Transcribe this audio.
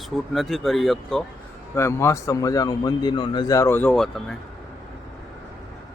Shoot નથી કરી શકતો. તો મસ્ત મજાનું મંદિરનો નજારો જોવો તમે.